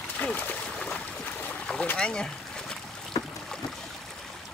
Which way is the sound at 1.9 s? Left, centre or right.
Centre.